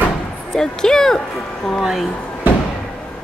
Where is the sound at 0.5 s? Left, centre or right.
Centre.